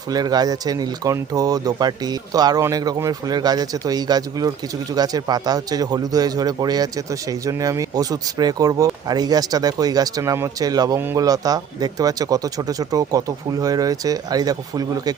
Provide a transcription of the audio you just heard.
ফুলের গাছ আছে, নীলকণ্ঠ, দোপাটি, তো আরও অনেক রকমের ফুলের গাছ আছে। তো এই গাছগুলোর কিছু কিছু গাছের পাতা হচ্ছে যে হলুদ হয়ে ঝরে পড়ে যাচ্ছে, তো সেই জন্য আমি ওষুধ স্প্রে করব। আর এই গাছটা দেখো, এই গাছটার নাম হচ্ছে লবঙ্গলতা। দেখতে পাচ্ছ কত ছোট ছোট কত ফুল হয়ে রয়েছে। আর এই দেখো ফুলগুলোকে।